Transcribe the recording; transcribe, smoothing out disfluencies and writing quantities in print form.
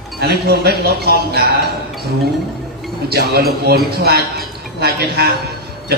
អានេះធ្វើមិនលោកធម្មតាគ្រូអញ្ចឹងឲ្យលោកប្អូនខ្លាចគេថា។